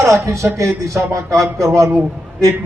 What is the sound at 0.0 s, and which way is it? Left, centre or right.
A man's voice, right.